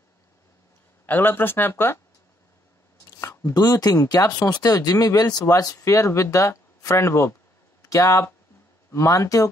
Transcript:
अगला प्रश्न है आपका, do you think, क्या आप सोचते हो Jimmy Wales was fair with the friend Bob, क्या आप मानते हो?